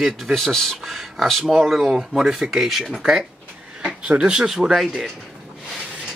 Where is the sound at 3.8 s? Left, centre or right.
Centre.